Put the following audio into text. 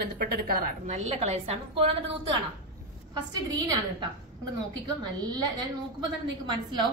ബന്ധപ്പെട്ട ഒരു കളറാണ്. നല്ല കളേഴ്സാണ്. ഓരോന്നിട്ട് നൂത്ത് കാണാം. ഫസ്റ്റ് ഗ്രീൻ ആണ് കേട്ടോ. നിങ്ങൾ നോക്കിക്കോ, നല്ല, ഞാൻ നോക്കുമ്പോൾ തന്നെ നിങ്ങൾക്ക് മനസ്സിലാവും.